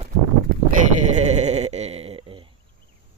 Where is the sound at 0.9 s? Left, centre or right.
Right.